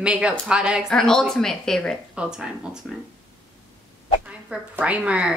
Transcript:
Makeup products. Our ultimate favorite. All time, ultimate. Time for primer.